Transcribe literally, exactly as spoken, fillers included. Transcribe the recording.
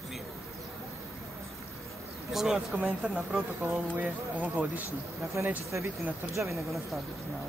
Nije. Molim vas komentar na protokol Oluje ovogodišnji. Dakle, neće sve biti na tvrđavi, nego na stadionu.